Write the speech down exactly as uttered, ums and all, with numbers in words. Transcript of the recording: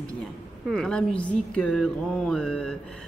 Bien. Quand la musique euh, rend euh,